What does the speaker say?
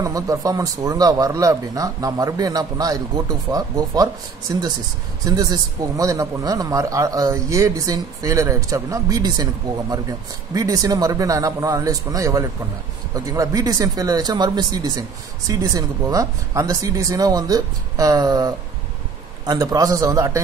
பண்ணும்போது பெர்ஃபார்மன்ஸ் ஒழுங்காக வரல அப்படின்னா நான் மறுபடியும் என்ன பண்ணேன், I go for synthesis. Synthesis போகும்போது என்ன பண்ணுவேன், நம்ம ஏ டிசைன் ஃபெயிலியர் ஆயிடுச்சு அப்படின்னா பி டிசைனுக்கு போவேன். மறுபடியும் பி டிசைனை மறுபடியும் நான் என்ன பண்ணுவேன், அனலைஸ் பண்ணுவேன், எவாலுவேட் பண்ணுவேன். ஓகேங்களா? B design failure ஆயிடுச்சுன்னா மறுபடியும் சி டிசைனுக்கு போவேன். அந்த சி டிசைனும் வந்து அந்த ப்ராசஸை வந்து அட்டைன்.